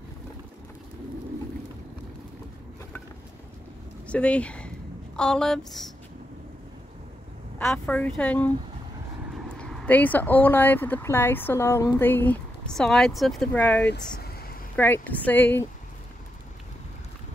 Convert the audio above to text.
So the olives are fruiting. These are all over the place along the sides of the roads. Great to see.